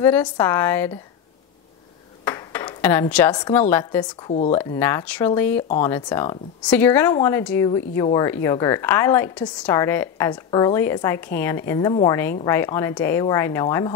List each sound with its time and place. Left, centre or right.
0.0 s speech: centre
2.2 s speech: centre
4.3 s speech: left
4.6 s speech: centre